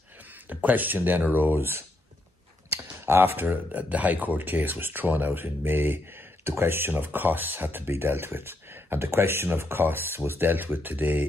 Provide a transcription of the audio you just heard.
The question then arose after the High Court case was thrown out in May. The question of costs had to be dealt with. And the question of costs was dealt with today.